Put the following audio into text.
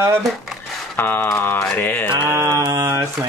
Oh, it is. It's my